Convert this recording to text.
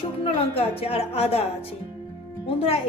শুকনো লঙ্কা আছে আর আদা আছে। বন্ধুরা,